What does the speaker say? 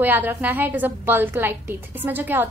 याद रखना है, it is a bulk like teeth. इसमें जो क्या होता